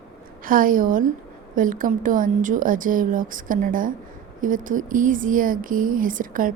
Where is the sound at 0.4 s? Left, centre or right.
Right.